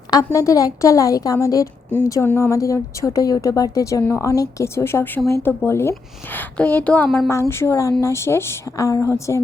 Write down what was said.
আপনাদের একটা লাইক আমাদের জন্য, আমাদের ছোট ইউটিউবারদের জন্য অনেক কিছু, সবসময় তো বলি। তো এই তো আমার মাংস রান্না শেষ, আর হচ্ছে।